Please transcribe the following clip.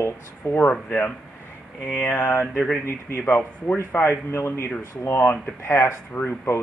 Bolts, four of them, and they're going to need to be about 45 millimeters long to pass through both.